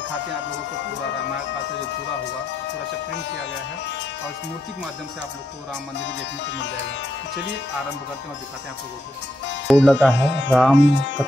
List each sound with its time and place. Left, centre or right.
9.7 s speech: centre
10.1 s speech: left
10.5 s speech: centre
10.8 s speech: left